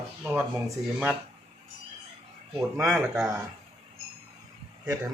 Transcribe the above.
มาฮอดหม่องสีมัด หูดมาแล้วก็ เฮ็ดให้